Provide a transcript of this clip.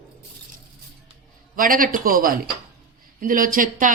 వడగట్టుకోవాలి. ఇందులో చెత్త